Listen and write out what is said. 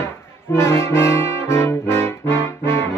(no speech)